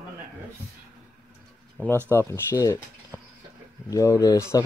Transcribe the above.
My nerves. I'm not stopping shit. Yo, there sucking.